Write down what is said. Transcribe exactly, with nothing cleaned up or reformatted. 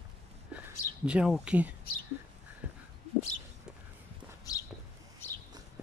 Działki.